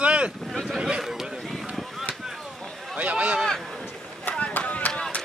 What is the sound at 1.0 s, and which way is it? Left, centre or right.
Vehicle, centre.